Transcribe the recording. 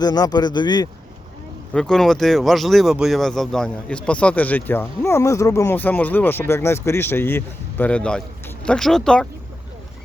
На передовій виконувати важливе бойове завдання і спасати життя. Ну, а ми зробимо все можливе, щоб якнайскоріше її передати. Так що так.